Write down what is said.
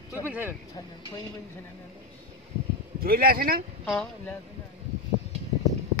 कोही पनि छैन? छैन, कोही पनि छैन। जोइ ल्याएको छैन? ल्याएको छैन।